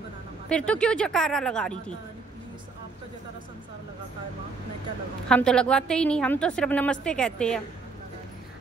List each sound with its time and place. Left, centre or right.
0.5 s a woman's voice: centre
5.3 s a woman's voice: centre